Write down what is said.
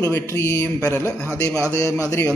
ஒரு வெற்றியையும் பெறலை. அதே மாதிரி.